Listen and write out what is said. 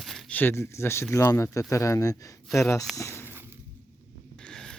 Zasiedlone te tereny. Teraz.